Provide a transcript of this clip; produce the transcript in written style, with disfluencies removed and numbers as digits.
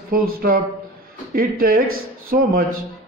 Full stop. It takes so much.